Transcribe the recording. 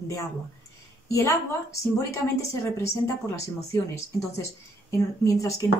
De agua. Y el agua simbólicamente se representa por las emociones. Entonces, mientras que